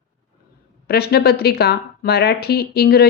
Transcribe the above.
प्रश्नपत्रिका मराठी, इंग्रजी.